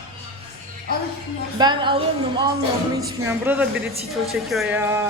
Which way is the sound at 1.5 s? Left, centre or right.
Centre.